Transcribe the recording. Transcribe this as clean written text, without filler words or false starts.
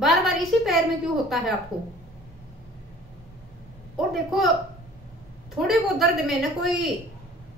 बार बार इसी पैर में क्यों होता है आपको? और देखो, थोड़े बहुत दर्द में ना कोई।